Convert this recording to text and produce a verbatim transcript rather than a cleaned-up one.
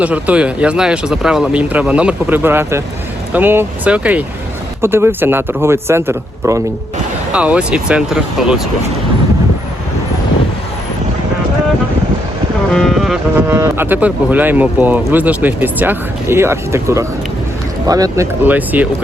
Жартую, я знаю, що за правилами їм треба номер поприбирати, тому все окей. Подивився на торговий центр Промінь. А ось і центр Луцьку. А тепер погуляємо по визначних місцях і архітектурах. Пам'ятник Лесі.